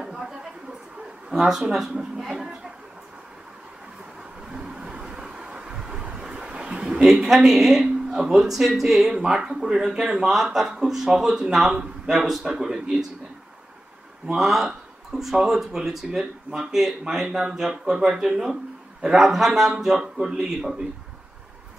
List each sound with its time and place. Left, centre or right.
1.3 s speech: centre
4.5 s vehicle: centre
8.1 s speech: centre
14.3 s speech: centre